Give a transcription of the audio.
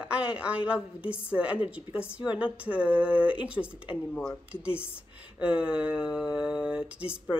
I love this energy because you are not interested anymore to this person.